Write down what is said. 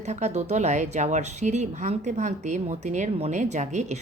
থাকা দোতলায় যাওয়ার সিঁড়ি ভাঙতে ভাঙতে মতিনের মনে জাগে।